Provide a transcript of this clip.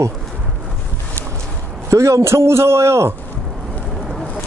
여기 엄청 무서워요.